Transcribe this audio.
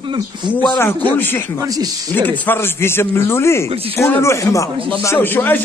هو راه كلشي حما. اللي كتفرج في هشام ملولي كله حما. شو.